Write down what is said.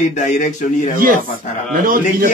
Direction ĩrĩa ũrabatara. Na no nginya.